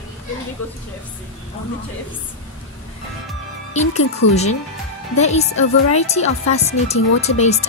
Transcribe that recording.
Maybe they go to KFC. Only KFC. In conclusion, there is a variety of fascinating water-based